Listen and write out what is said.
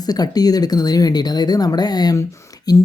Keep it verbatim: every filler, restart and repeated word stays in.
Cut ചെയ്തെടുക്കുന്നതിന് വേണ്ടിയിട്ട്, അതായത് നമ്മുടെ.